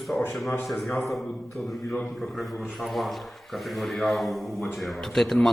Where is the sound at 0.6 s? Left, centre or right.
Centre.